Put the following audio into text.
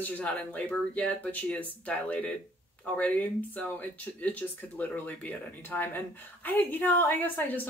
She's not in labor yet, but she is dilated already, so it just could literally be at any time. And I, you know, I guess I just